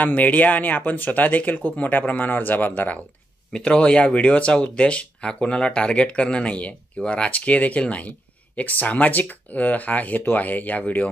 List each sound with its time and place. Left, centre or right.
0.0 s speech: left
3.5 s speech: centre